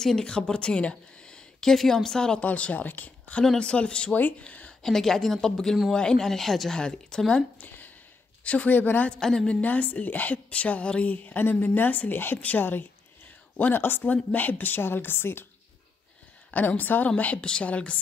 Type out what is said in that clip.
إنك خبرتينا كيف يا أم سارة طال شعرك. خلونا نسولف شوي، إحنا قاعدين نطبق المواعين عن الحاجة هذه، تمام؟ شوفوا يا بنات، أنا من الناس اللي أحب شعري، أنا من الناس اللي أحب شعري، وأنا أصلا ما أحب الشعر القصير. أنا أم سارة ما أحب الشعر القصير.